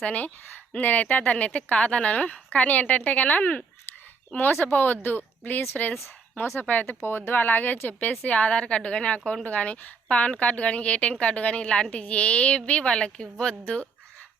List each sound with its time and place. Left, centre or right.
0.0 s a woman's voice: left
4.6 s speech: left
6.8 s a woman's voice: left; by 13.6 s centre